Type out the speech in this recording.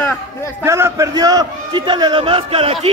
Ya la perdió. Quítale la máscara.